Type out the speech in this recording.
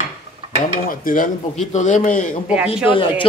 Vamos a tirar un poquito de achote.